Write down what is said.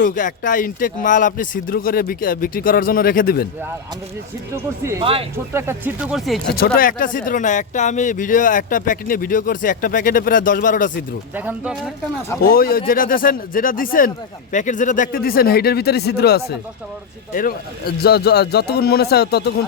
একটা ইনটেক মাল আপনি ছিদ্র করে বিক্রি করার জন্য রেখে দিবেন? আমরা যে ছিদ্র করছি, এই যে ছোট্ট একটা ছিদ্র করছি, এই ছিদ্রটা ছোট একটা ছিদ্র না, একটা আমি ভিডিও একটা প্যাকেট নিয়ে ভিডিও করছি, একটা প্যাকেটে প্রায় 10-12টা ছিদ্র। দেখান তো আপনি। ওই যেটা দিছেন প্যাকেট যেটা দেখতে দিছেন, সেইটার ভিতরে ছিদ্র আছে। এরকম যতক্ষণ মনে চায় ততক্ষণ।